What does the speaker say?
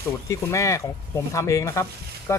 สูตรที่คุณแม่ของผมทำเองนะครับ ก็